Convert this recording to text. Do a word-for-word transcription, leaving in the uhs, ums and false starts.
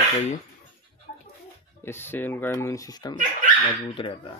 चाहिए, इससे उनका इम्यून सिस्टम मजबूत रहता है।